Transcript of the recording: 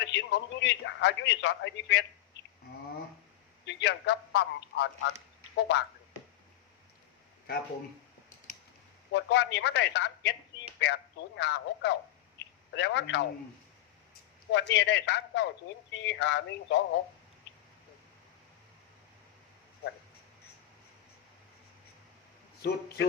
สินธุ์ผมอยู่ที่รีสอร์ทไอดีเฟส อ๋อ เยื้องๆกับปั๊มอันพวกบาก ครับผม งวดก่อนนี่มันได้ 37480569 แสดงว่าเข้า งวดนี้ได้ 39045126 สูต